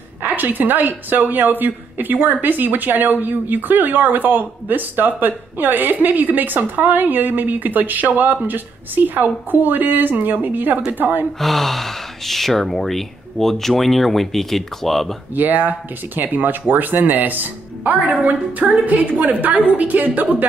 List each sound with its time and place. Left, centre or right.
0.2 s a woman's voice: right
11.3 s speech: centre
15.3 s a woman's voice: right